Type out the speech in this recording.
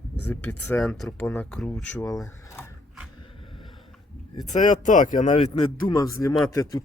З Епіцентру понакручували. І це я так, я навіть не думав знімати тут.